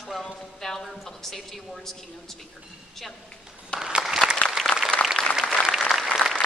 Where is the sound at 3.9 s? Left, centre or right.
Right.